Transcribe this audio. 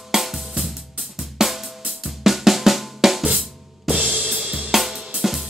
(no speech)